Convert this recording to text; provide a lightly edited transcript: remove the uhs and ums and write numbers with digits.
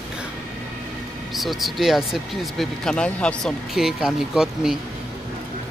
So today I said, please baby, can I have some cake? And he got me.